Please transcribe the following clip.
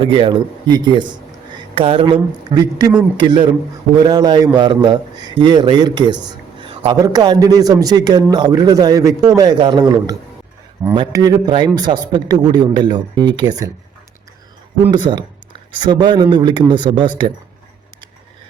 മാറുകയാണ് ഈ കേസ്. കാരണം വിക്ടിമും കില്ലറും ഒരാളായി മാറുന്ന A rare case. അവർക്ക് ആന്റണിയെ സംശയിക്കാൻ അവരുടേതായ വ്യക്തമായ കാരണങ്ങളുണ്ട്. മറ്റൊരു പ്രൈം സസ്പെക്ട് കൂടി ഉണ്ടല്ലോ ഈ കേസിൽ. ഉണ്ട് സാർ, സബാൻ എന്ന് വിളിക്കുന്ന സെബാസ്റ്റ്യൻ.